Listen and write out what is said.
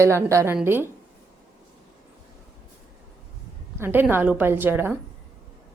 అంటారండి, అంటే 4 పాయల జడ.